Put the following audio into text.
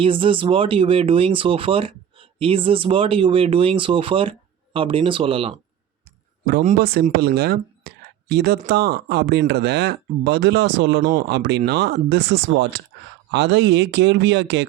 Is this what you were doing so far? Is this what you were doing so far? அப்படின்னு சொல்லலாம். ரொம்ப சிம்பிளுங்க. இதைத்தான் அப்படின்றத பதிலாக சொல்லணும் அப்படின்னா this is what. அதையே கேள்வியாக கேட்க.